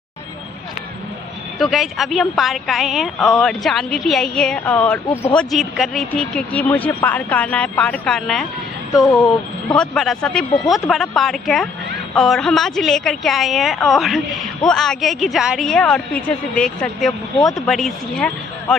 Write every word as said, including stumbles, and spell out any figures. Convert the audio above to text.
तो गाइज अभी हम पार्क आए हैं और जानवी भी आई है और वो बहुत जिद कर रही थी क्योंकि मुझे पार्क आना है, पार्क आना है। तो बहुत बड़ा सा, तो बहुत बड़ा पार्क है और हम आज लेकर के आए हैं और वो आगे की जा रही है और पीछे से देख सकते हो बहुत बड़ी सी है। और।